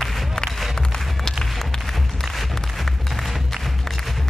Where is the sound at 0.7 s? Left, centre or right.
Centre.